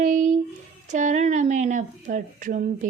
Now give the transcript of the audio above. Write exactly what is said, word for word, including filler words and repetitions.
சரணமெனப் பற்றும்.